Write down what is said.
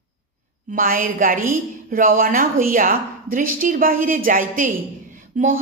মায়ের গাড়ি রওয়ানা হইয়া দৃষ্টির বাহিরে যাইতেই।